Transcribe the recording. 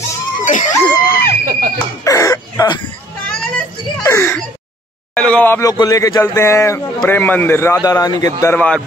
लोग अब आप लोग को लेके चलते हैं प्रेम मंदिर, राधा रानी के दरबार।